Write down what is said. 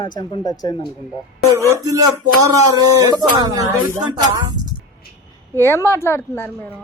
చెంపని touch అయింది అనుకుంటా. ఏం మాట్లాడుతున్నారు మీరు?